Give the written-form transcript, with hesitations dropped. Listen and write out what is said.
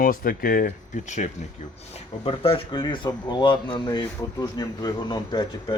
Діагностики підшипників. Обертач коліс обладнаний потужним двигуном 5,5.